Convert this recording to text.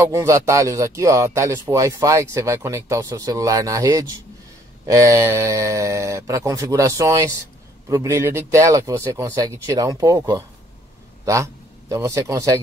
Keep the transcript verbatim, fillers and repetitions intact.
Alguns atalhos aqui, ó, atalhos para o Wi-Fi, que você vai conectar o seu celular na rede, é, para configurações, para o brilho de tela, que você consegue tirar um pouco, ó, tá? Então você consegue.